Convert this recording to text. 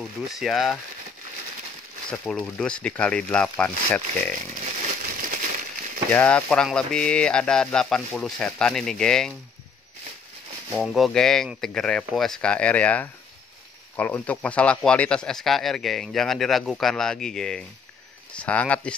Dus ya. 10 dus dikali 8 set, geng. Ya kurang lebih ada 80 setan ini, geng. Monggo, geng, Tiger Revo SKR ya. Kalau untuk masalah kualitas SKR, geng, jangan diragukan lagi, geng. Sangat.